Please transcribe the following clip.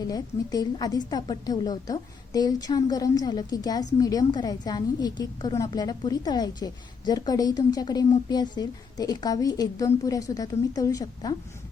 आहेत. मी तेल आधीच तापत ठेवलं होतं. तेल छान गरम झालं की गॅस मिडियम करायचा आणि एक एक करून आपल्याला पुरी तळायची. जर कढई तुमच्याकडे मोठी असेल तर एकावेळी एक दोन पुऱ्यासुद्धा तुम्ही तळू शकता.